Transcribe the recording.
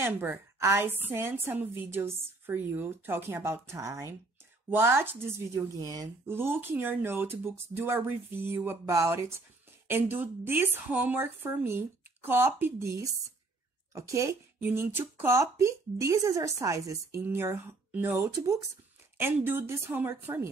Remember, I sent some videos for you talking about time. Watch this video again, look in your notebooks, do a review about it, and do this homework for me. Copy this, okay? You need to copy these exercises in your notebooks and do this homework for me.